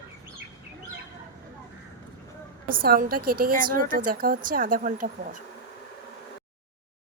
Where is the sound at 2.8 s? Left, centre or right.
Right.